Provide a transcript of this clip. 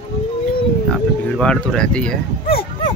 यहाँ पे भीड़ भाड़ तो रहती है।